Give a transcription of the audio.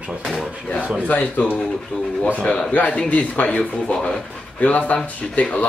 Wash. Yeah, this one is to wash her lah. Because I think this is quite useful for her. Because last time she take a lot.